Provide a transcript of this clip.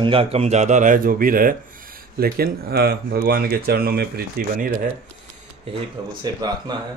महंगा कम ज़्यादा रहे, जो भी रहे, लेकिन भगवान के चरणों में प्रीति बनी रहे, यही प्रभु से प्रार्थना है।